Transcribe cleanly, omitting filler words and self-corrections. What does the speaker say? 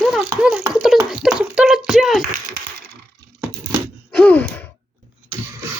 누나, 누나, 떨어져, 떨어져, 떨어져! 후.